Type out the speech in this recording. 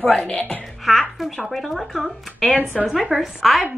Pregnant. Hat from shopriteall.com, and so is my purse. I've